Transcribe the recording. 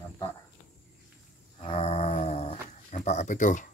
Nampak? Nampak apa tu?